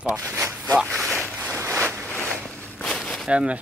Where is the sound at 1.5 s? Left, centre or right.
Right.